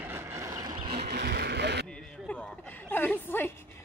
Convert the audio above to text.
Canadian rock. I was like,